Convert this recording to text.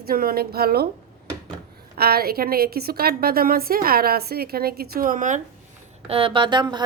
জন্য অনেক ভালো। আর এখানে কিছু কাঠবাদাম আছে, আর আছে এখানে কিছু আমার বাদাম।